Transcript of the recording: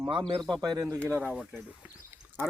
మా మిరప పైరు ఎందుకు ఇలా రావట్లేదు?